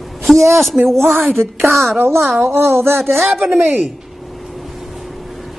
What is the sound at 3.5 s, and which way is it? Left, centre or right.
Speech, right.